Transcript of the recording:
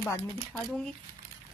बाद में दिखा दूंगी।